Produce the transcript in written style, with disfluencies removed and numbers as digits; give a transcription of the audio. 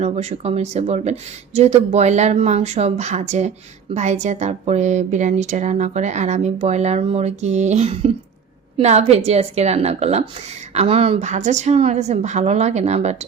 অবশ্যই কমেন্টসে বলবেন। যেহেতু ব্রয়লার মাংস ভাইজা তারপরে বিরিয়ানিটা রান্না করে, আর আমি ব্রয়লার মুরগি না ভেজে আজকে রান্না করলাম। আমার ভাজা ছাড়া আমার কাছে ভালো লাগে না, বাট।